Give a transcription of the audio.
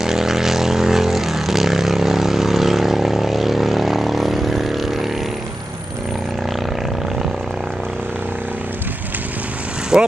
Well,